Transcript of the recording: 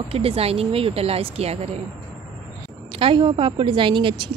की डिज़ाइनिंग में यूटिलाइज़ किया करें। I hope आपको डिज़ाइनिंग अच्छी।